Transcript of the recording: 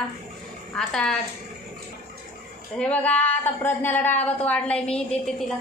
आता हे बघा, आता प्रज्ञाला डाळ भात वाढलाय, मी देते तिला.